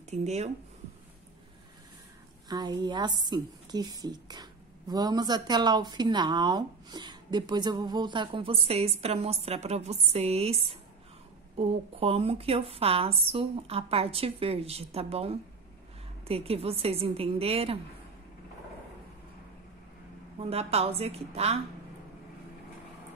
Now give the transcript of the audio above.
Entendeu? Aí, é assim que fica. Vamos até lá o final. Depois eu vou voltar com vocês pra mostrar pra vocês o como que eu faço a parte verde, tá bom? Até que vocês entenderam? Vou dar pause aqui, tá?